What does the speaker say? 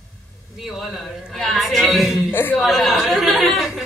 We all are. Yeah, actually, we all are.